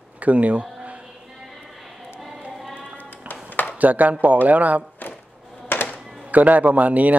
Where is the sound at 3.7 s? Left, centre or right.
Right.